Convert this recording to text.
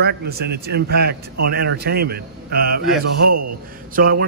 Correctness and its impact on entertainment as a whole. So I want